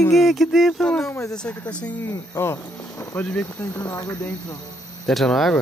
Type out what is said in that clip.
Ninguém aqui dentro, mano. Ah, não, mas essa aqui tá sem... Ó, pode ver que tá entrando água dentro, ó. Tá entrando água?